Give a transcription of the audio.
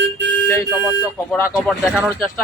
সেই সমস্ত খবরাখবর দেখানোর চেষ্টা।